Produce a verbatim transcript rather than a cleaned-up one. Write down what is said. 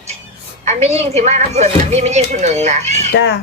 อันไม่ยิ่งที่มาน้ำเพิ่นน่ะมีไม่ยิ่งคนหนึ่งนะ จ้า